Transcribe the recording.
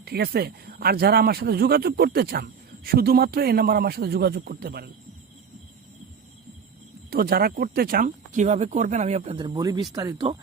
ঠিক আছে? আর যারা আমার সাথে যোগাযোগ করতে চান, শুধুমাত্র এই নাম্বার আমার সাথে যোগাযোগ করতে পারেন। তো যারা করতে চান কিভাবে করবেন আমি আপনাদের বলি বিস্তারিত।